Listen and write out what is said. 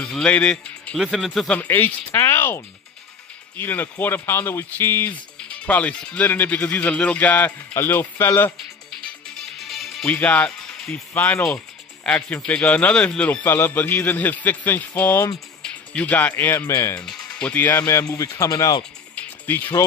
Lady listening to some H-Town. Eating a quarter pounder with cheese. Probably splitting it because he's a little guy, a little fella. We got the final action figure, another little fella, but he's in his 6-inch form. You got Ant-Man with the Ant-Man movie coming out. The